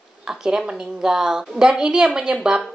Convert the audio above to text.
Akhirnya meninggal. Dan ini yang menyebabkan